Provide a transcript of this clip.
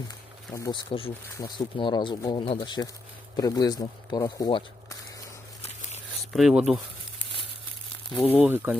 Або скажу наступного разу, бо треба ще приблизно порахувати. З приводу вологи,